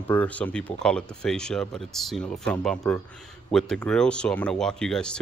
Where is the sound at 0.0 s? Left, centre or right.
Centre.